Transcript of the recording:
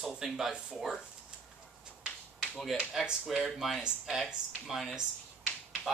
Whole thing by 4. We'll get x squared minus x minus